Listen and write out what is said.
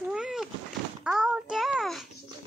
Right. Oh, there.